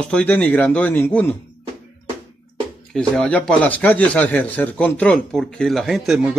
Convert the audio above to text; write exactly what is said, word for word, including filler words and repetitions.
Estoy denigrando de ninguno. Que se vaya para las calles a ejercer control, porque la gente es muy